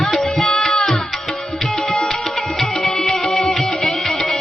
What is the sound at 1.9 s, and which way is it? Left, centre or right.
Music, centre.